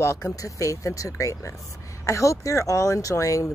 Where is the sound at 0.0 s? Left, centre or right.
Left.